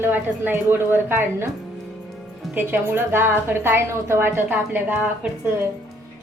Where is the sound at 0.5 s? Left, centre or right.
Right.